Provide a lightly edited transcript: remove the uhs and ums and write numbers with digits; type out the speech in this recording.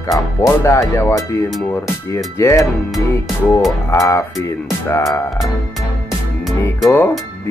Kapolda Jawa Timur Irjen Nico Afinta. Niko.